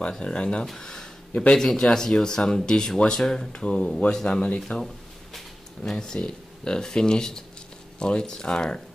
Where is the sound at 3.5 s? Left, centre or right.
Left.